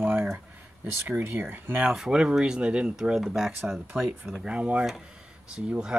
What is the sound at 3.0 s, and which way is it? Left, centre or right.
Speech, centre.